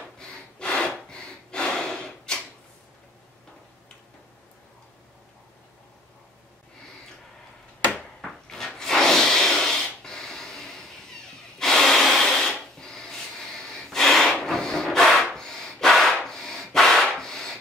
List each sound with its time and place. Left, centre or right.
0.2 s snort: centre
7.9 s drawer open or close: centre
11.5 s a sound: centre